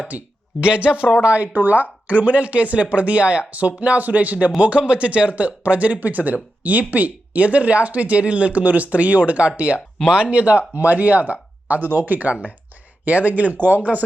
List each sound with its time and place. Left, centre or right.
0.1 s speech: right
0.6 s speech: right
1.5 s speech: right
4.5 s speech: right
11.8 s speech: right
12.3 s speech: right